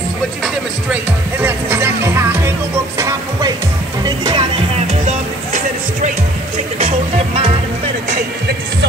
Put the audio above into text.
What you demonstrate, and that's exactly how anger works and operates. And you gotta have love to set it straight. Take control of your mind and meditate. Let your soul.